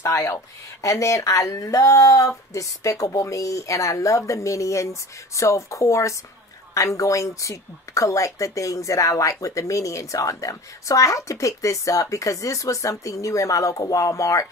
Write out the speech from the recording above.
Style. And then I love Despicable Me and I love the Minions. So of course, I'm going to collect the things that I like with the Minions on them. So I had to pick this up because this was something new in my local Walmart.